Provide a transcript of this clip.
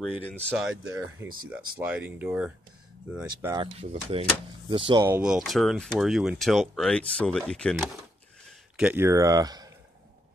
Right inside there, you can see that sliding door, the nice back for the thing. This all will turn for you and tilt, right, so that you can get your